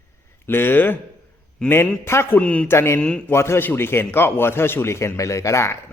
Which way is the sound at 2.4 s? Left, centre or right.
Centre.